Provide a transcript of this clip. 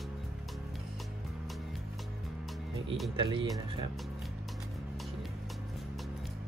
Made in Italy นะครับ